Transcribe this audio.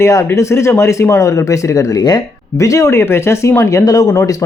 அப்படின்னு சிரிச்ச மாதிரி சீமான் அவர்கள் பேசியிருக்கிறதுலயே விஜயோடைய பேச்சை சீமான் எந்த அளவுக்கு நோட்டீஸ்.